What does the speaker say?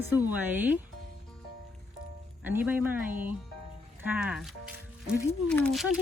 สวย อันนี้ใบใหม่ ค่ะ อุ้ยพี่เหมียวต้น